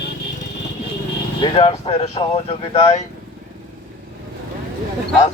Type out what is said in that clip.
লিডার্সের সহযোগিতায়।